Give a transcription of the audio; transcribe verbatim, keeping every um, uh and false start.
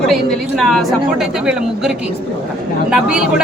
కూడా ఏం తెలియదు. నా సపోర్ట్ అయితే వీళ్ళ ముగ్గురికి. నబీల్ కూడా.